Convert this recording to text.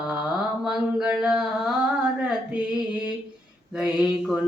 మంగళహారతి గైకొను.